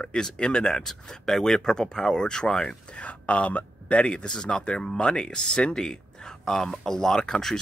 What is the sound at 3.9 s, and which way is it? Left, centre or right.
Speech, left.